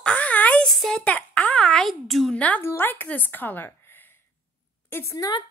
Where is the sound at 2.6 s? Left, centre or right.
Left.